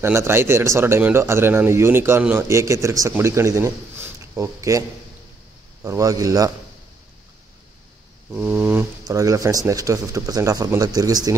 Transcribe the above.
ನನ್ನ ಹತ್ರ ಐತೆ 2000 ಡೈಮಂಡು, ಆದರೆ ನಾನು ಯೂನಿಕಾರ್ನ್ ಏಕೆ ತಿರುಗ್ಸೋಕೆ ಮಡಿಕೊಂಡಿದ್ದೀನಿ. ಓಕೆ, ಪರವಾಗಿಲ್ಲ, ಪರವಾಗಿಲ್ಲ friends. Next 50% offer ಬಂದಾಗ ತಿರುಗಿಸ್ತೀನಿ.